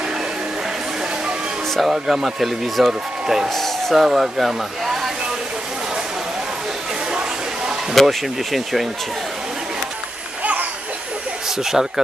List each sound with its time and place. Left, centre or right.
1.7 s speech: centre
3.5 s speech: centre
7.1 s a sound: centre
7.9 s speech: centre
10.4 s a sound: right
11.4 s speech: centre